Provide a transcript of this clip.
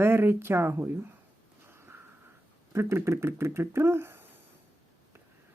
Перетягую.